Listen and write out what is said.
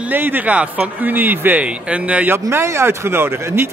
Ledenraad van Univé. En je had mij uitgenodigd en niet